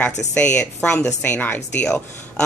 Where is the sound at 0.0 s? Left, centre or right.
Centre.